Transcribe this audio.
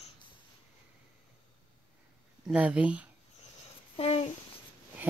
Lovey.